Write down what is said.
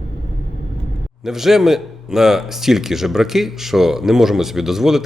Невже ми настільки жебраки, що не можемо собі дозволити?